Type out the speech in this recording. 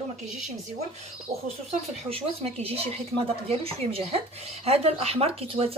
ما كيجيش مزيون، وخصوصا في الحشوات ما كيجيش حيت المذاق ديالو شوية مجهد. هذا الأحمر كيتواتى.